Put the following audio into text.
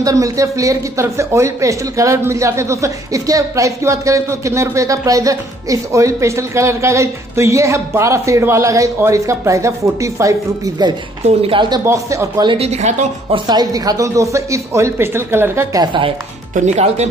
अंदर मिलते हैं फ्लेयर की तरफ से oil pastel colour मिल जाते हैं दोस्तों। इसके प्राइस की बात करें तो कितने रुपए का प्राइस है इस oil pastel colour का गाइस, तो ये है 12 शेड वाला गाइस और इसका प्राइस है 45 रुपीज गाइस। तो निकालते हैं बॉक्स से और क्वालिटी दिखाता हूँ और साइज दिखाता हूँ दोस्तों इस oil pastel colour का कैसा है। तो निकालते हैं।